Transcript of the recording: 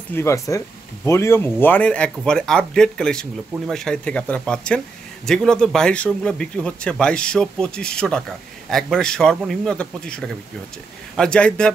লিভার্সের volume ওয়ানের একবারে update কালেকশনগুলো পূর্ণিমা শাড়ি থেকে আপনারা পাচ্ছেন, যেগুলো আপনার বাইরের শোরুমগুলো বিক্রি হচ্ছে 2200-2500 টাকা, একবারে সর্বনিম্ন আপনার 2500 টাকা বিক্রি হচ্ছে। আর জাহিদ ভাই।